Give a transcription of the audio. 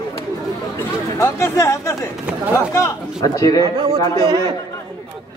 हल्का से, हल्का से, हल्का। अच्छी रेड दिखाते हुए।